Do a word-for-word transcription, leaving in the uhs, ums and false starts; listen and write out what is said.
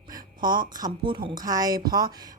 เพราะคำพูดของใคร เพราะ